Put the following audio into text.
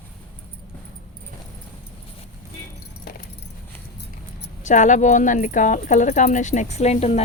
చాలా బాగుందండి. Colour combination excellent ఉందండి.